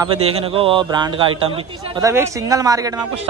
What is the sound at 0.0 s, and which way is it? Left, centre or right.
A man's voice, centre.